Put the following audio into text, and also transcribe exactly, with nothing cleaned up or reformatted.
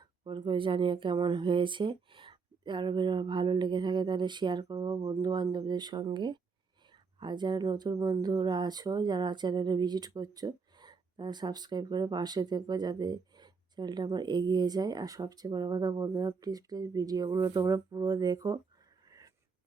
Comment করে জানিও কেমন হয়েছে। আরও ভালো লেগে থাকে তাহলে শেয়ার করবো বন্ধু বান্ধবদের সঙ্গে। আর যারা নতুন বন্ধুরা আছো, যারা চ্যানেলে ভিজিট করছো, তারা সাবস্ক্রাইব করে পাশে থেকো, যাতে চ্যানেলটা আমার এগিয়ে যায়। আর সবচেয়ে বড় কথা বন্ধুরা, প্লিজ প্লিজ ভিডিওগুলো তোমরা পুরো দেখো।